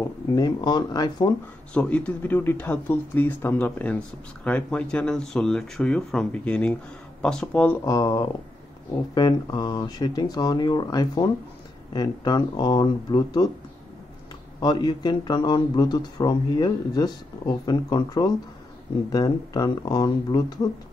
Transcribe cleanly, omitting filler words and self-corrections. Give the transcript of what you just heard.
Name on iPhone. So if this video did helpful, please thumbs up and subscribe my channel. So let's show you from beginning. First of all, open settings on your iPhone and turn on Bluetooth, or you can turn on Bluetooth from here. Just open control, then turn on Bluetooth.